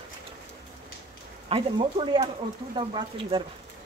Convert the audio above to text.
Ajde, mogu li ja otuda ubacim drva?